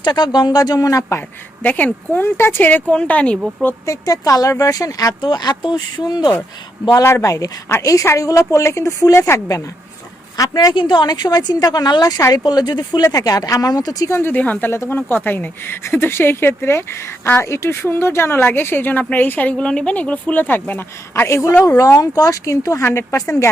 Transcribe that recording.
টাকা গঙ্গা যমুনা পার। দেখেন কোনটা ছেড়ে কোনটা নিব, প্রত্যেকটা কালার ভার্সন এত এত সুন্দর বলার বাইরে। আর এই শাড়িগুলো পরলে কিন্তু ফুলে থাকবে না। আপনারা কিন্তু অনেক সময় চিন্তা করেন, আল্লাহ শাড়ি পরলে যদি ফুলে থাকে, আর আমার মতো চিকন যদি হন তাহলে তো কোনো কথাই নেই। তো সেই ক্ষেত্রে একটু সুন্দর যেন লাগে সেই জন্য আপনারা এই শাড়িগুলো নেবেন, এগুলো ফুলে থাকবে না। আর এগুলো রং কষ কিন্তু 100%।